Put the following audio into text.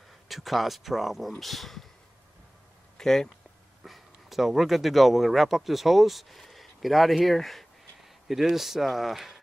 to cause problems. Okay, so we're good to go. We're going to wrap up this hose, get out of here. It is